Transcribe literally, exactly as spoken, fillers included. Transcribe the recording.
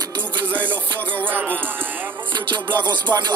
Do, cause ain't no fucking rapper. Put your block on spot, no.